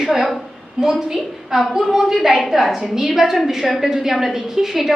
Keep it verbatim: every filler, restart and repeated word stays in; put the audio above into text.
বিষয়ক মন্ত্রী, কোন মন্ত্রীর দায়িত্ব আছে? নির্বাচন বিষয়কটা যদি আমরা দেখি, সেটা।